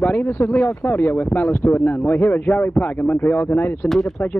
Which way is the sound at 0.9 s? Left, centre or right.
Left.